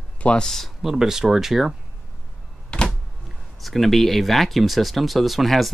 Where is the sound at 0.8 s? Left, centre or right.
Centre.